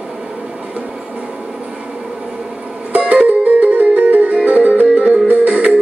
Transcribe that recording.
(no speech)